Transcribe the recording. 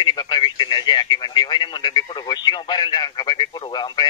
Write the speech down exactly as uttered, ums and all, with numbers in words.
सोरनिबा प्राइभेसि दोननाया जायाखैमोन, बेवहायनो मोनदों बे फट'खौ। सिगाङाव भाइरेल जाखांखाबाय बे फट'आ। ओमफ्राय।